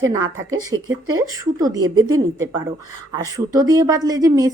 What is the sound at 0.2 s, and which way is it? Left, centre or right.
Speech, right.